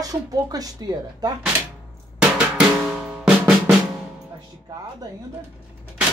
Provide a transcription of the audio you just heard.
Um pouco a esteira, tá? Tá esticada ainda.